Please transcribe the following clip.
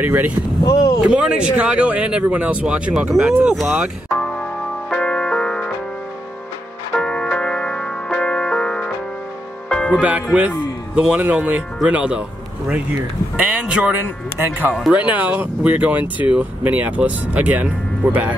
Ready, ready? Oh. Good morning, Chicago, and everyone else watching. Welcome back to the vlog. We're back with the one and only Ronaldo. Right here. And Jordan and Colin. Right now, we're going to Minneapolis again. We're back.